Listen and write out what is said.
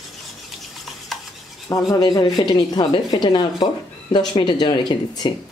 ভালোভাবে এভাবে ফেটে নিতে হবে। ফেটে নেওয়ার পর 10 মিনিটের জন্য রেখে দিচ্ছি।